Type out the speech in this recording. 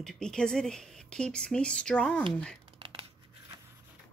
Because it keeps me strong.